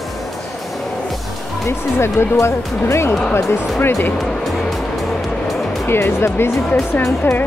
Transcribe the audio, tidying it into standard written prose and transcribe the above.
This is a good water to drink, but it's pretty. Here is the visitor center.